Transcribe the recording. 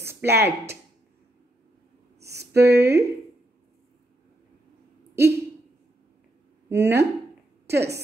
Splat. Spill. I. N. T.